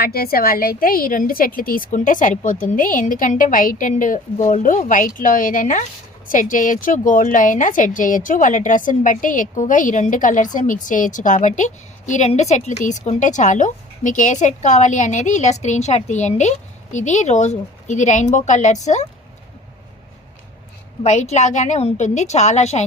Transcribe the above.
Start చేసే వాళ్ళైతే ఈ రెండు సెట్లు తీసుకుంటే సరిపోతుంది. ఎందుకంటే white and gold, వైట్లో ఏదైనా సెట్ చేయొచ్చు, గోల్డ్లో అయినా సెట్ చేయొచ్చు. వాళ్ళ డ్రెస్సుని బట్టి ఎక్కువగా ఈ రెండు కలర్సే మిక్స్ చేయొచ్చు కాబట్టి ఈ రెండు సెట్లు తీసుకుంటే చాలు. మీకు ఏ సెట్ కావాలి అనేది ఇలా స్క్రీన్ షాట్ తీయండి. ఇది రోజు, ఇది rainbow colours, white లాగానే ఉంటుంది, చాలా షైన్.